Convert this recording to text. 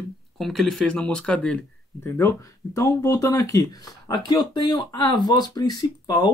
Como que ele fez na música dele, entendeu? Então, voltando aqui. Aqui eu tenho a voz principal.